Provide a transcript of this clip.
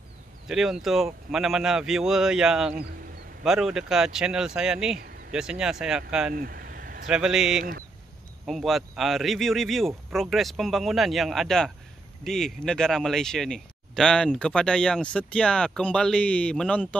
Jadi untuk mana-mana viewer yang baru dekat channel saya ni, biasanya saya akan travelling, membuat review-review progres pembangunan yang ada di negara Malaysia ni. Dan kepada yang setia kembali menonton